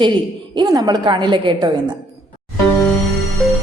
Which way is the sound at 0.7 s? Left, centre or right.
Right.